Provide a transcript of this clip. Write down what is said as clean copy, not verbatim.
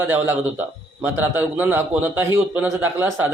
द्यावा लागत होता. मात्र आता रुग्णांना कोणताही उत्पन्नाचा दाखला सादर.